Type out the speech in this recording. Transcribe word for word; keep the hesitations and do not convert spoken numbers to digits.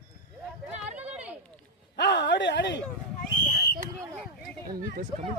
ஆ, அடி அடி. நீ பேச கமெண்ட்.